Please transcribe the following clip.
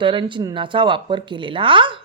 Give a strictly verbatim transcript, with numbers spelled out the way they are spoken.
चिन्हाचा वापर केलेला.